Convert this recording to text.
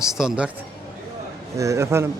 Standart. Efendim.